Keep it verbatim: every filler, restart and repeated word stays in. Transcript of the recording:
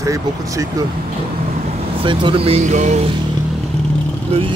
Hey, Boca Chica, Santo Domingo. You know, you